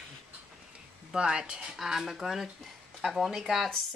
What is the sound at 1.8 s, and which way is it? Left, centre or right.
Speech, centre.